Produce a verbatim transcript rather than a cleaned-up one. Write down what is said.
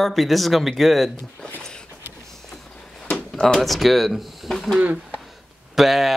Sharpie, this is gonna be good. Oh, that's good. Mm-hmm. Bad.